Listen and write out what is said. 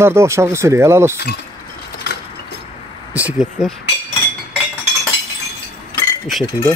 Bunlar da o şarkı söylüyor. Helal olsun. Bisikletler bu şekilde.